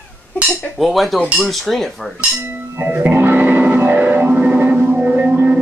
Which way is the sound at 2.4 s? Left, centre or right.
Right.